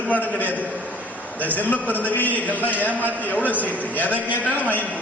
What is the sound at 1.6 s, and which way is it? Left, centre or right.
A man's voice, left.